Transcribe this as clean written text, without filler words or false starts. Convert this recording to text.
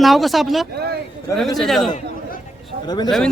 नाव कसं आपलं? रवींद्र जाधव. रवींद्र.